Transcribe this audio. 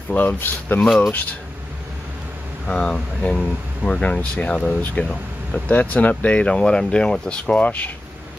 Loves the most, and we're going to see how those go. But that's an update on what I'm doing with the squash.